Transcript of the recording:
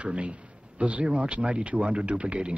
For me. The Xerox 9200 duplicating.